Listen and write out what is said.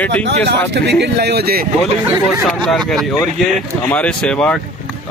Batting के साथ wicket लाई हो जे, बॉलिंग भी बहुत शानदार करी। और ये हमारे सहवाग।